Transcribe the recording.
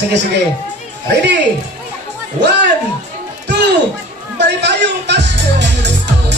Sige, sige. Ready? 1, 2, Malipayong Pasko!